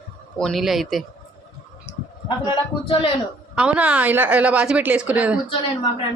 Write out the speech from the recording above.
పోనీలే అయితే. అసలు అలా కూర్చోలేను. అవునా? ఇలా ఇలా బాచి పెట్టి వేసుకునేది. కూర్చోలేను మా ఫ్రెండ్.